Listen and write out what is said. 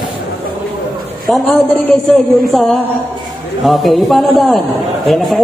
Tanaw diri kay sir, yun sa. Okay, ipanadaan. Eh, naka.